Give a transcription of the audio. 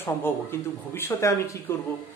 সম্ভব, কিন্তু ভবিষ্যতে আমি কি করব?